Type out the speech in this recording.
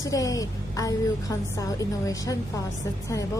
Today, I will consult innovation for sustainable.